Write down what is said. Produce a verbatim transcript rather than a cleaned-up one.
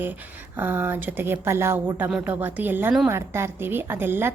ಜೊತೆಗೆ ಪಲಾವು, ಟೊಮೊಟೊ ಬಾತು ಎಲ್ಲನೂ ಮಾಡ್ತಾ ಇರ್ತೀವಿ. ಅದೆಲ್ಲ.